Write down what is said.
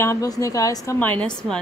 यहाँ पे उसने कहा इसका -1।